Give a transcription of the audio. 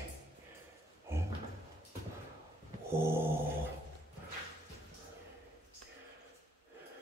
어? 오.